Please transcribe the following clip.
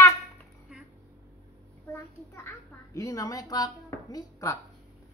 Kerak itu apa? Ini namanya kerak. Nih kerak.